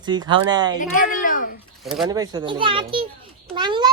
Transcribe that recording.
তুই খাও নাই? এটা কোনে পাইছো তুমি? বাংলা।